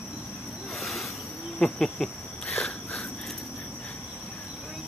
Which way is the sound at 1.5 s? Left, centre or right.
Centre.